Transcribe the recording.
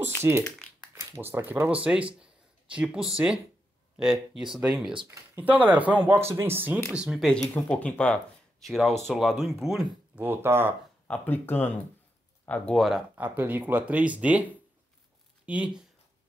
C. Vou mostrar aqui para vocês. Tipo C, é isso daí mesmo. Então, galera, foi um unboxing bem simples. Me perdi aqui um pouquinho para tirar o celular do embrulho. Vou estar aplicando agora a película 3D e